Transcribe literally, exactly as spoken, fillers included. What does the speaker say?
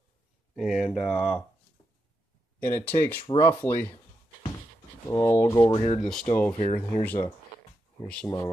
And, uh, and it takes roughly, well, we'll go over here to the stove here. Here's a, here's some of